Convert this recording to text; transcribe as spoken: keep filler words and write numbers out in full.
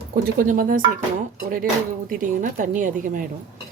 கொஞ்சம் கொஞ்சமாக தான் சேர்க்கணும். ஒரேடியாக ஊற்றிட்டிங்கன்னா தண்ணி அதிகமாகிடும்.